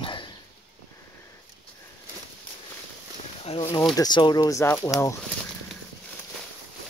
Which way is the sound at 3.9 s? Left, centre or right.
Left.